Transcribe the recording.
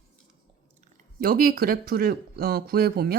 여기 그래프를 구해보면.